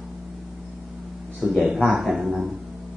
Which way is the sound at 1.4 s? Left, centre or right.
Centre.